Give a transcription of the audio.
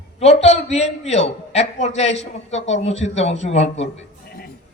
Total বিএনপিও এক পর্যায়ে এই সমস্ত কর্মসূচিতে অংশগ্রহণ করবে।